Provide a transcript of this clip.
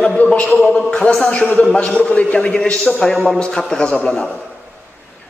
Boshqa bir odam qilasan shuni deb majbur qilayotganligini eshitsa, payg'ambarimiz qattiq g'azablanadi.